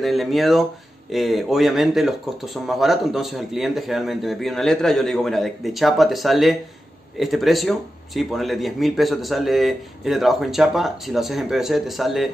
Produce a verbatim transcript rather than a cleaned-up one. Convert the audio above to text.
Tenerle miedo. Eh, obviamente los costos son más baratos, entonces el cliente generalmente me pide una letra, yo le digo, mira, de, de chapa te sale este precio, ¿sí? Ponerle diez mil pesos te sale este trabajo en chapa, si lo haces en P V C te sale